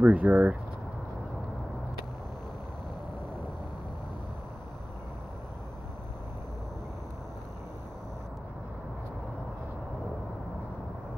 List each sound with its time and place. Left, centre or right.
0.0 s speech: right